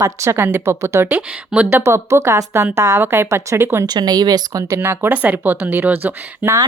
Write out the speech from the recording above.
పచ్చ కందిపప్పుతోటి ముద్దపప్పు, కాస్తంత ఆవకాయ పచ్చడి, కొంచెం నెయ్యి వేసుకొని తిన్నా కూడా సరిపోతుంది ఈరోజు. నాన్.